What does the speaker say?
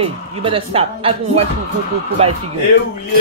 You better stop. Al pran wipes pou bay figi w.